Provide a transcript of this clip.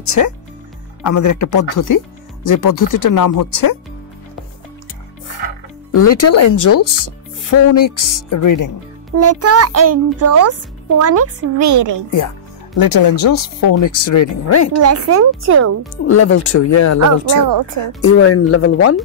হচ্ছে আমাদের একটা পদ্ধতি, যে পদ্ধতিটার নাম হচ্ছে Little Angels Phonics Reading. Little Angels Phonics Reading. Yeah, Little Angels Phonics Reading, right? Lesson 2. Level 2, yeah, level 2. Level 2. You are in level 1.